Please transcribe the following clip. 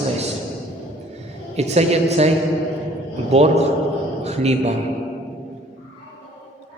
І це є цей борг хліба.